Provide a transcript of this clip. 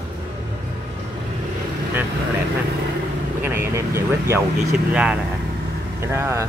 Ha, rất là đẹp ha. Mấy cái này anh em về quét dầu vệ sinh ra là cái đó.